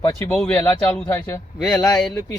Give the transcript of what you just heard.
પછી બહુ વહેલા ચાલુ થાય છે? વહેલા એટલે.